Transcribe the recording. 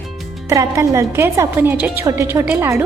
तर आता लगेच आपण याचे छोटे छोटे लाडू.